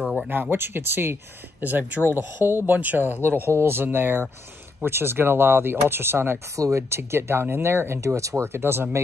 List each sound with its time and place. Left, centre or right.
0.3 s speech: right
6.5 s speech: right
7.0 s speech: right